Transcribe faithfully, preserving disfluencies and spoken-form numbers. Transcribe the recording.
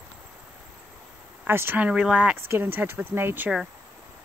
I was trying to relax, get in touch with nature.